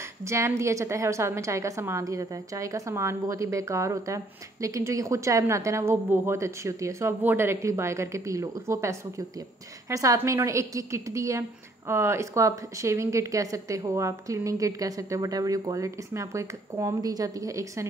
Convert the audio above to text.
Jam दिया जाता है और साथ में चाय का सामान दिया जाता है। चाय का सामान बहुत ही बेकार होता है, लेकिन जो ये खुद चाय बनाते हैं ना वो बहुत अच्छी होती है। सो आप वो डायरेक्टली बाय करके पी लो, वो पैसों की होती है। खैर साथ में इन्होंने एक ये किट दी है, इसको आप शेविंग किट कह सकते हो, आप क्लीनिंग किट कह सकते हो, whatever you call it. इसमें आपको एक कॉम दी जाती है, एक।